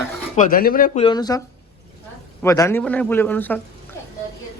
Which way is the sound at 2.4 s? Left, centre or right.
Centre.